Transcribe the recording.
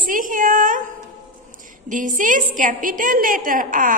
See here. This is capital letter I.